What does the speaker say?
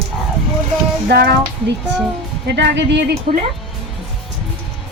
দাঁড়াও, দিচ্ছি। এটা আগে দিয়ে দি খুলে।